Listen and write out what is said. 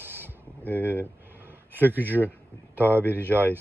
Sökücü tabiri caizse.